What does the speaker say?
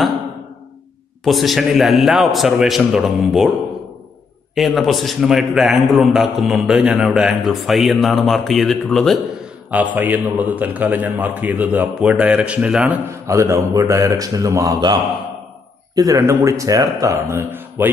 പൊസിഷനിലല്ല observation തുടങ്ങുമ്പോൾ A എന്ന പൊസിഷനുമായിട്ടൊരു angle ഉണ്ടാക്കുന്നുണ്ട്. ഞാൻ അവിടെ ആംഗിൾ ഫൈ എന്നാണ് മാർക്ക് ചെയ്തിട്ടുള്ളത്. ആ ഫൈ എന്നുള്ളത് തൽക്കാലം ഞാൻ മാർക്ക് ചെയ്തത് അപ്വേർഡ് ഡയറക്ഷനിലാണ്, അത് ഡൗൺവേർഡ് ഡയറക്ഷനിലുമാകാം. ഇത് രണ്ടും കൂടി ചേർത്താണ് വൈ.